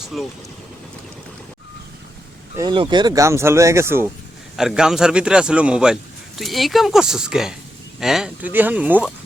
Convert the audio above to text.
লোক। এই লোকের গামছা লয়ে গেছো, আর গামছার ভিতরে আসলো মোবাইল। তুই এই কাম করছিস কে? হ্যাঁ, তুই দিয়ে এখন।